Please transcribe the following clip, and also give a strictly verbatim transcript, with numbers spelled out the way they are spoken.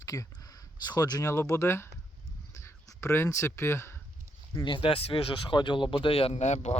Такі сходження лободи. В принципі, ніде свіжих сходів лободи я не бачу.